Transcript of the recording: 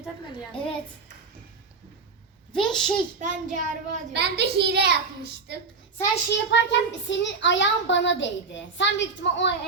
Etmedi yani. Evet. Ve şey Bence Erva diyor. Ben de hile yapmıştım. Sen şey yaparken senin ayağın bana değdi. Sen büyük ihtimal o